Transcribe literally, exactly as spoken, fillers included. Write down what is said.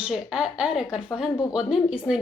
Ери Карфаген був одним із.